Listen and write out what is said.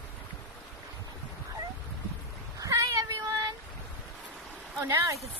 Hi everyone! Oh, now I can